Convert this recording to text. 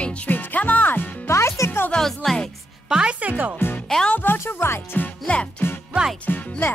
Reach, reach. Come on. Bicycle those legs. Bicycle. Elbow to right, left, right, left.